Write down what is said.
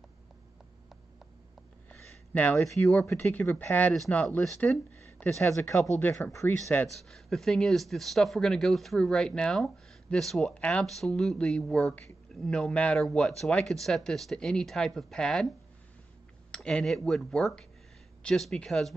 Now, if your particular pad is not listed, this has a couple different presets. The thing is, the stuff we're going to go through right now, this will absolutely work no matter what. So I could set this to any type of pad and it would work just because.